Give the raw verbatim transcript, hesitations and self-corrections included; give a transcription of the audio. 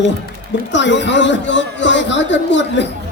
มึงต่อยเขา ยกยก ต่อยเขาจนหมดเลย